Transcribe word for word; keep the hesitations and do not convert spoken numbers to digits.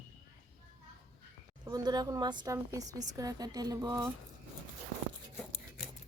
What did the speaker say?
তো বন্ধুরা, এখন মাছটা আমি পিস পিস করে কেটে নেব।